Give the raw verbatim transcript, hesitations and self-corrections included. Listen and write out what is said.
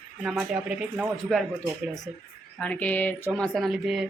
એના માટે આપણે કંઈક નવો જુગાડ ગોતવો પડ્યો છે, કારણ કે ચોમાસાના લીધે.